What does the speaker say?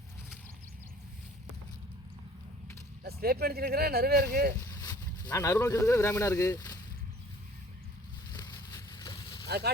நான் ஸ்லேப் அடிச்சிருக்கிறேன், நறுவே இருக்கு. நான் நறுவல் வச்சிருக்கிறேன், விராமீனா இருக்கு. அது.